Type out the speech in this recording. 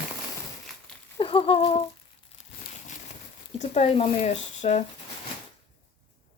I tutaj mamy jeszcze.